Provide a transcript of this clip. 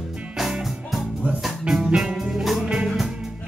Left me all alone.